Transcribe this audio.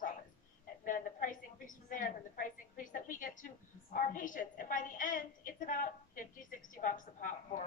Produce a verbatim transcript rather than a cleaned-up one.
Office. And then the price increase from there, and then the price increase that we get to our patients. And by the end, it's about fifty, sixty bucks a pop for